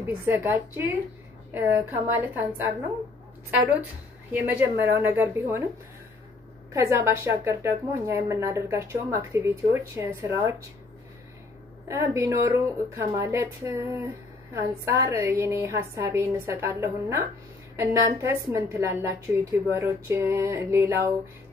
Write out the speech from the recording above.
ቢዘጋጅ ከማለት አንጻር ነው። ጸሎት የመጀመሪያው ነገር ቢሆንም ከዛ ባሻገር ደግሞ እኛ የምናደርጋቸውም activity ዎች፣ ስራዎች ቢኖሩ ከማለት አንጻር የኔ ሀሳቤን እሰጣለሁና እናንተስ ምን ትላላችሁ? YouTuber ኦች፣ ሌላው።